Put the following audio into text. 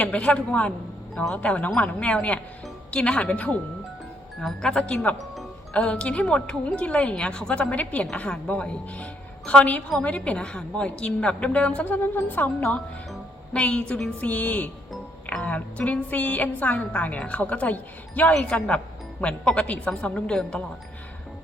ยนไปแทบทุกวันเนาะแต่ว่าน้องหมาน้องแมวเนี่ยกินอาหารเป็นถุง เนาะก็จะกินแบบ กินให้หมดถุงกินอะไรอย่างเงี้ยเขาก็จะไม่ได้เปลี่ยนอาหารบ่อย คราวนี้พอไม่ได้เปลี่ยนอาหารบ่อยกินแบบเดิมๆซ้ำๆๆๆๆเนาะ ในจุลินทรีย์ เอนไซม์ต่างๆเนี่ยเขาก็จะย่อยกันแบบเหมือนปกติซ้ำๆเดิมๆตลอด